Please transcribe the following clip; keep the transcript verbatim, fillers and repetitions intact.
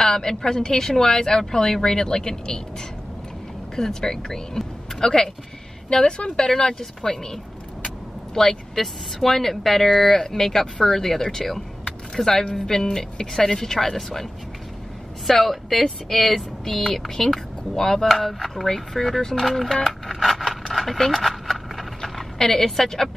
Um, and presentation wise, I would probably rate it like an eight because it's very green. Okay, now this one better not disappoint me. Like, this one better make up for the other two, because I've been excited to try this one. So this is the pink guava grapefruit or something like that, I think. And it is such a